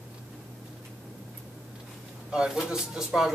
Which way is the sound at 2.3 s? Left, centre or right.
Centre.